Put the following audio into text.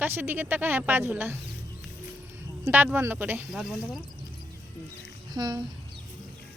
আকাশের দিকে তাকা, হ্যাঁ, পা ঝুলা, দাঁত বন্ধ করে। দাঁত বন্ধ করো। হুম।